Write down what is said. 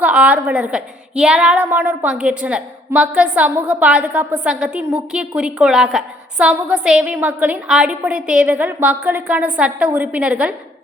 ஆர்வலர்கள் ஏராளமானோர் பங்கேற்றனர். மக்கள் சமூக பாதுகாப்பு சங்கத்தின் முக்கிய குறிக்கோளாக சமூக சேவை, மக்களின் அடிப்படை தேவைகள், மக்களுக்கான சட்ட உறுப்பினர்கள்.